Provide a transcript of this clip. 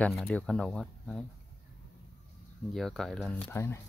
Cành nó đều có nụ hết. Đấy. Giờ cậy lên thấy này.